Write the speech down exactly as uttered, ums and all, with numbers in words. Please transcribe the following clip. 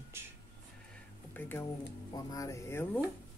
Vou pegar o, o amarelo.